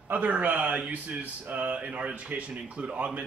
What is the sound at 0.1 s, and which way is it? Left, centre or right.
Speech, right.